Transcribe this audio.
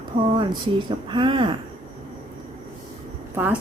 พร4กับ5ฟ้า